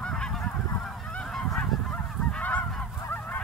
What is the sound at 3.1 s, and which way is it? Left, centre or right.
Goose, left.